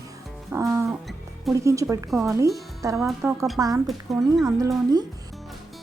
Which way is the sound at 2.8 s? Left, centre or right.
Centre.